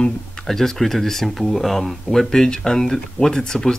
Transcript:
I just created this simple web page, and what it's supposed